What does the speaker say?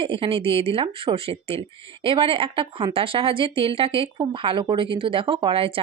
এখানে দিয়ে দিলাম সর্ষের তেল। এবারে একটা খন্তার সাহায্যে তেলটাকে খুব ভালো করে কিন্তু দেখো কড়াই।